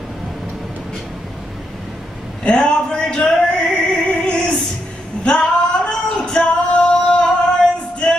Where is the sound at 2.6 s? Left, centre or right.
Centre.